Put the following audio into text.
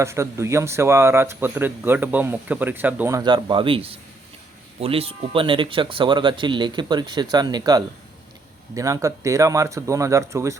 महाराष्ट्र दुय्यम सेवा अराजपत्रित गट ब मुख्य परीक्षा 2022 पोलीस उपनिरीक्षक संवर्गाची लेखी परीक्षेचा निकाल दिनांक 13 मार्च 2024.